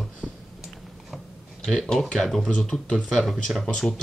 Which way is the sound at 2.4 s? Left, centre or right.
Centre.